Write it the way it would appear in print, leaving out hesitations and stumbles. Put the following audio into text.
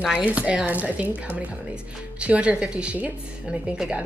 Nice. And I think, how many come in these? 250 sheets. And I think again,